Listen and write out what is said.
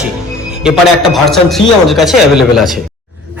এপারে একটা ভার্সন 3 আমাদের কাছে অ্যাভেলেবেল আছে।